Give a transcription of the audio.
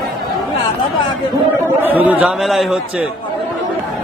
শুধু ঝামেলাই হচ্ছে।